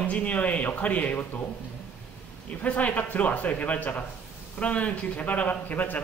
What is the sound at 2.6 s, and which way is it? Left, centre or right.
Speech, left.